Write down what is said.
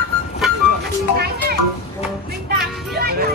Mình đạp.